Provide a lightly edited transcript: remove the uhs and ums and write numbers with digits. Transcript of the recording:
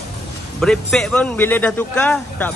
Brake pad pun bila dah tukar tak.